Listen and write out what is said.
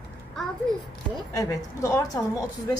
Altı üstü. Evet, bu da ortalama 35.